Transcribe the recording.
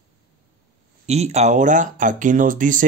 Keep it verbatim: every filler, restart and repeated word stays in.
Y ahora aquí nos dice